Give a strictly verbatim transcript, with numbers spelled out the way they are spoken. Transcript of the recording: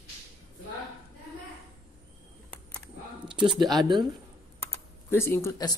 Choose the other. Please include as.